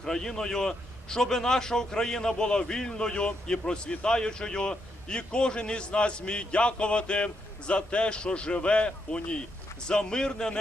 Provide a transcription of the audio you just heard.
Україною, щоби наша Україна була вільною і процвітаючою, і кожен із нас міг дякувати за те, що живе у ній, за мирне небо.